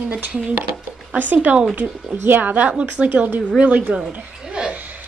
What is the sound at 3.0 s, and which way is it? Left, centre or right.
Speech, right.